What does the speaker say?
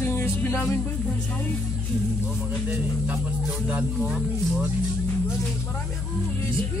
Yung USB namin, boy, buong sound. Oh, maganda yun. Tapos loadan mo. Bot. Marami akong USB.